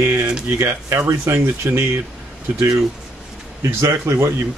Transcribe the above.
And you got everything that you need to do exactly what you